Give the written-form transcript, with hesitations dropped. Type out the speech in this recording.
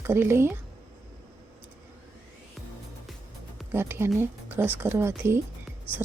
કરી લઈએ. ગાંઠિયાને ક્રશ કરવાથી.